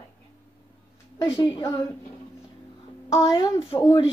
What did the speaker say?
Basically, I have already.